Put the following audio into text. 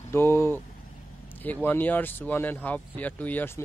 1 years, 1.5 या 2 years में।